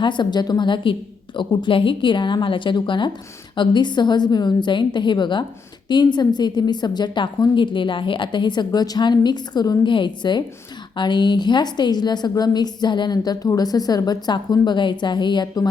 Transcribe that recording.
हा सब्जा तुम्हाला कुठल्याही किराणा मालाच्या दुकानात अगदी सहज मिळून जाईल. तर हे बघा, 3 चमचे इथे मी सब्जा टाकून घेतलेला आहे. आता हे सगळं छान मिक्स करून घ्यायचं आहे आणि ह्या स्टेजला सगळं मिक्स झाल्यानंतर थोडंसं सरबत चाखून बघायचं आहे. यात तुम्हाला